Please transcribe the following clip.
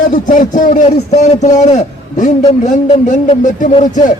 ഏത് ചർച്ചയുടെ അടിസ്ഥാനത്തിലാണ് വീണ്ടും രണ്ടും രണ്ടും വെട്ടിമുറിച്ച്?